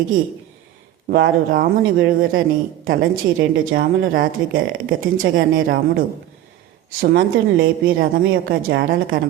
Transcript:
వారు రాముని విడువరని తలంచి 2 జాములు రాత్రి గతించగానే రాముడు సుమంతుని లేపి రథం యొక్క జాడలు.